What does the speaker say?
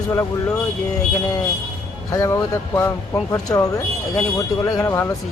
বললো যে এখানে খাজাবাবুতে কম খরচা হবে, এখানে ভর্তি করলে এখানে ভালো।